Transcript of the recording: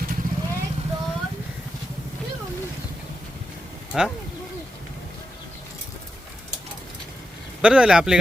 हा, बरं झालं आपली.